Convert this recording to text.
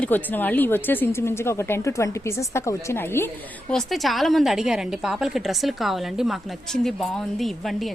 వచ్చిన వాళ్ళు ఇవి వచ్చేసి ఇంచుమించుగా ఒక 10 to 20 pieces దాకా వచ్చినాయి. వస్తే చాలా మంది అడిగారండి, పాపలకి డ్రెస్సులు కావాలండి, మాకు నచ్చింది బాగుంది ఇవ్వండి.